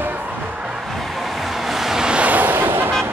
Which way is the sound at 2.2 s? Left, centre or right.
Right.